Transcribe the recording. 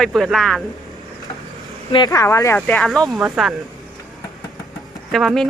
เปิดร้าน แม่ค้าว่าแล้วแต่อารมณ์ว่าซั่น แต่ว่าเม